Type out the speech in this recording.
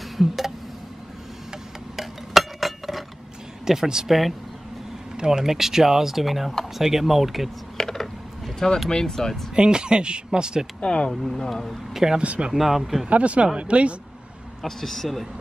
Different spoon. Don't want to mix jars, do we now? So you get mould, kids. Tell that to my insides. English mustard. Oh no. Kieran, have a smell. No, I'm good. Have a smell, mate, please. Man. That's just silly.